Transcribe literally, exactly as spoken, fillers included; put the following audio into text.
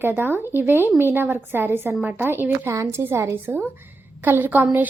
కదా, ఇవే మీనా వర్క్ శారీస్ అనమాట. ఇవి fancy saris. Colour combination.